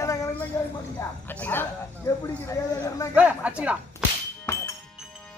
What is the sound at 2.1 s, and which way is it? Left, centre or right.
Speech, left.